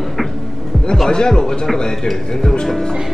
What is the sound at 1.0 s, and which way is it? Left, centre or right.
Speech, left.